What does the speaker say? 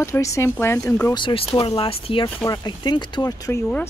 Very same plant in grocery store last year for I think 2 or 3 euros.